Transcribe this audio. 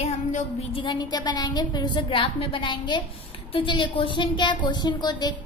हम लोग बीजगणित बनाएंगे, फिर उसे ग्राफ में बनाएंगे। तो चलिए क्वेश्चन क्या है, क्वेश्चन को देख।